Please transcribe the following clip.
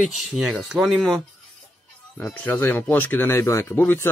I njega slonimo. Znači, razvaljamo ploške da ne bi bila neka bubica.